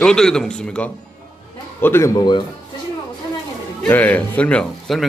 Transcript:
어떻게 먹습니까? 네? 어떻게 먹어요? 드시는 거 설명해드릴게요. 네, 설명.